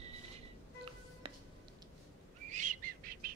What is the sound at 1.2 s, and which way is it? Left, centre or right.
Music, centre.